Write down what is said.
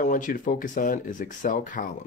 I want you to focus on is Excel columns.